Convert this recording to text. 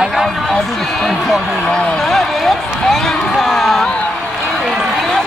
I'll do the same all day long. But it's Anza. It is.